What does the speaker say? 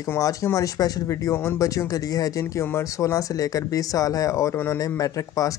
आज की हमारी स्पेशल वीडियो उन बच्चियों के लिए है जिनकी उम्र 16 से लेकर 20 साल है और उन्होंने मैट्रिक पास।